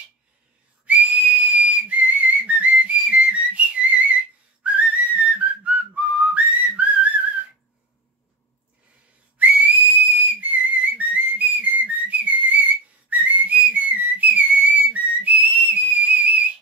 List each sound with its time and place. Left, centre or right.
0.8 s whistle: right
4.6 s whistling: right
9.4 s whistle: right